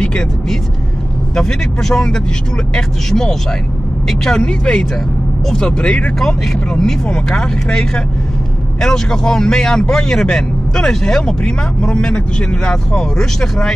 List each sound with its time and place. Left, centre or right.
0.0 s speech: centre
6.1 s speech: centre